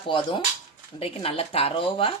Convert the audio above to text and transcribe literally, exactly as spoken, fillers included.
போதும். இன்றைக்கு நல்லா தரோவாக.